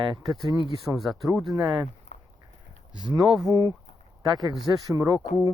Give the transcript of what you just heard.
Te treningi są za trudne. Znowu, tak jak w zeszłym roku.